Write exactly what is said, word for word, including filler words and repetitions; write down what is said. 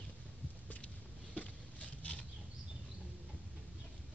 (no speech)